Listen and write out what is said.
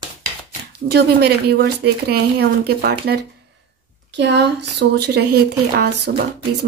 जो भी मेरे व्यूअर्स देख रहे हैं उनके पार्टनर क्या सोच रहे थे आज सुबह, प्लीज़।